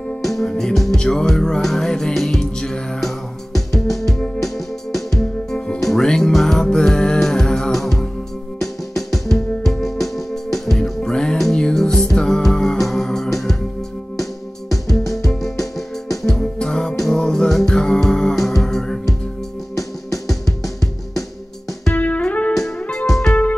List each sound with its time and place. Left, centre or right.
0.2 s music: centre
14.7 s music: centre
21.9 s music: left
22.8 s music: centre